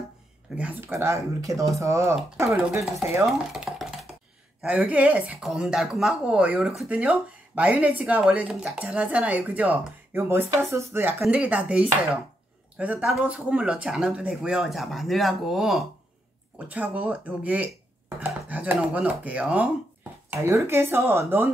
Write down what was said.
여기 한 숟가락 이렇게 넣어서 설탕을 녹여주세요. 자, 여기에 새콤달콤하고 요렇거든요. 마요네즈가 원래 좀 짭짤하잖아요. 그죠? 요 머스타드 소스도 약간 들이 다 돼 있어요. 그래서 따로 소금을 넣지 않아도 되고요. 자, 마늘하고 고추하고 여기 다져놓은 거 넣을게요. 자, 요렇게 해서 넣은.